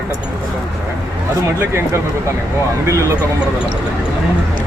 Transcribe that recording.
ಅದು ಮಡ್ಲಕ್ಕಿ ಹೆಂಗ್ ತರಬೇಕು ಗೊತ್ತಾ ನೀವು? ಅಂಗಡಿಲೆಲ್ಲ ತೊಗೊಂಬರೋದಲ್ಲ ಮಡ್ಲಕ್ಕಿ.